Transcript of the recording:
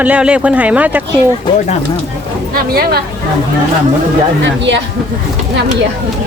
แล้วเลขเพิ่นให้มาจากครู โอ้ยน้ำน้ำ น้ำยังล่ะ น้ำน้ำมันยา น้ำเยียน้ำเยีย